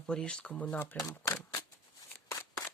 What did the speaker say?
Запорізькому напрямку.